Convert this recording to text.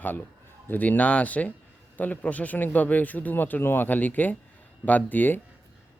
ভালো। যদি না আসে তাহলে প্রশাসনিকভাবে শুধুমাত্র নোয়াখালীকে বাদ দিয়ে।